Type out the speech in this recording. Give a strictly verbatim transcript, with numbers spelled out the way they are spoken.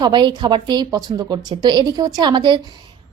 সবাই এই খাবারটাই পছন্দ করছে। তো এদিকে হচ্ছে আমাদের।